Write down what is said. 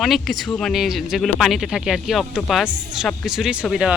অনেক কিছু, মানে যেগুলো পানিতে থাকে আর কি, অক্টোপাস, সব কিছুরই ছবি দেওয়া।